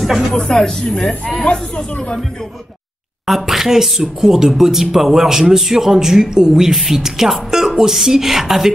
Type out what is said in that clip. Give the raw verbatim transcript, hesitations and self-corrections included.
Après ce cours de Body Power, je me suis rendu au WillFit car eux aussi avaient